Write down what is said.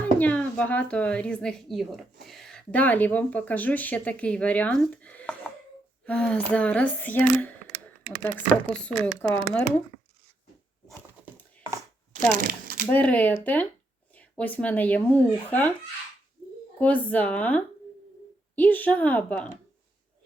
Багато різних ігор. Далі вам покажу ще такий варіант. Зараз я отак сфокусую камеру. Так, берете. Ось в мене є муха, коза і жаба.